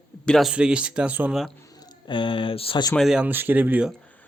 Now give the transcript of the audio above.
Biraz süre geçtikten sonra saçma ya da yanlış gelebiliyor.